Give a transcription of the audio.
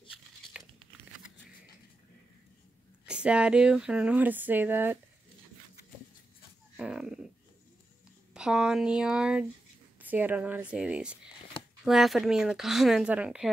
Xatu, I don't know how to say that. Pawniard. See, I don't know how to say these. Laugh at me in the comments, I don't care.